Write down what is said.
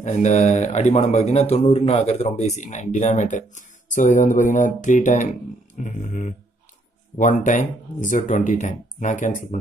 இந்த அடிமானம் பார்த்தீங்கன்னா 90ன்னு ஆகிறது ரொம்ப easy, denominator. So இது வந்து பார்த்தீங்கன்னா 3 time 1 time is 20 time. நான் கேன்சல் பண்ணுறேன்.